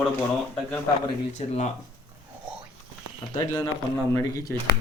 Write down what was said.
போட போகிறோம். டக்குன்னு பேப்பரை கிழிச்சிடலாம். அத்தாட்டில் என்ன பண்ணலாம், முன்னாடி கிழிச்சு வச்சிடலாம்.